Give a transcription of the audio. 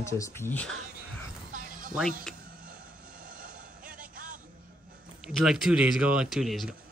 Princess Peach. Like 2 days ago, like 2 days ago.